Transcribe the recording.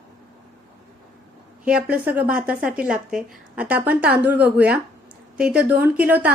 हे आपलं सगळं भातासाठी लागते. आता आपण तांदूळ बघूया. तर इथं 2 किलो.